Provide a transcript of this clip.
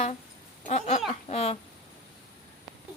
ആ ആ ആ.